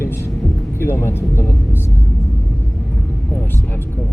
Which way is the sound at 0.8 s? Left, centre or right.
Left.